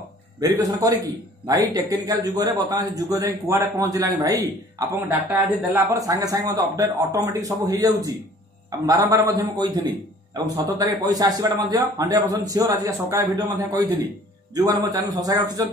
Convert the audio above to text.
Verification କରିକି। ଭାଇ, technical ଯୁଗରେ ବର୍ତ୍ତମାନ ସେ ଯୁଗ ଯାଇ କୁଆଡେ ପହଞ୍ଚିଲାଣି ଭାଇ। ଆପଣଙ୍କ ଡାଟା ଏଠି ଦେଲା ପରେ ସାଙ୍ଗେ ସାଙ୍ଗେ ମଧ୍ୟ ଅପଡେଟ୍ ଅଟୋମେଟିକ ସବୁ ହେଇଯାଉଛି। ଆପଣ ବାରମ୍ବାର ମଧ୍ୟ ମୁଁ କହିଥିଲି ଏବଂ 17 ତାରିଖ ପଇସା ଆସିବାଟା ମଧ୍ୟ 100% ସିଓର। ଆଜି ସକାଳେ ଭିଡ଼ିଓ ମଧ୍ୟ କହିଥିଲି। ଯେଉଁମାନେ ମୋ ଚ୍ୟାନେଲ ସବସ୍କ୍ରାଇବ ରଖିଛନ୍ତି।